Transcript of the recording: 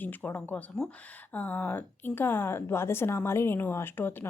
పూజించుకోవడం కోసము. ఇంకా ద్వాదశ నామాలు నేను.